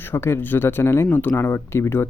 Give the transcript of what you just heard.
শখের জুতা চ্যানেলে নতুন আরও একটি ভিডিও।